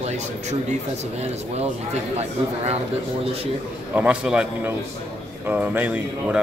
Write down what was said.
Play some true defensive end as well. Do you think you might move around a bit more this year? I feel like, mainly what